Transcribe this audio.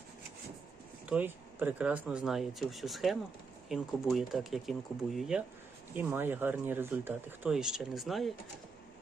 Той прекрасно знає цю всю схему, інкубує так, як інкубую я, і має гарні результати. Хто іще не знає,